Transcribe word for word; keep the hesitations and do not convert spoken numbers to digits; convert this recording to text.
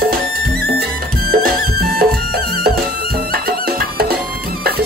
(no speech)